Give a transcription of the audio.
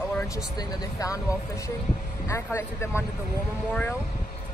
Or interesting that they found while fishing, and I collected them under the war memorial.